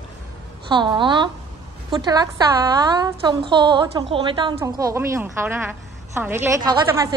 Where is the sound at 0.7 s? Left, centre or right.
Centre.